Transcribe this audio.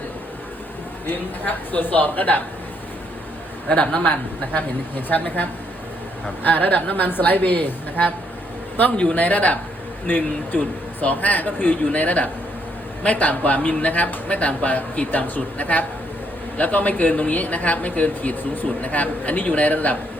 หนึ่งนะครับตรวจสอบระดับน้ำมันนะครับ เห็นชัดไหมครับ ครับ ระดับน้ำมัน slide way นะครับ ต้องอยู่ในระดับ 1.25 ก็คืออยู่ในระดับไม่ต่ำกว่ามิลนะครับ ไม่ต่ำกว่าขีดต่ำสุดนะครับ แล้วก็ไม่เกินตรงนี้นะครับ ไม่เกินขีดสูงสุดนะครับ อันนี้อยู่ในระดับ